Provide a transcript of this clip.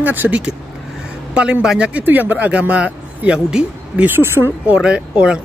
Sedikit. Paling banyak itu yang beragama Yahudi, disusul oleh orang.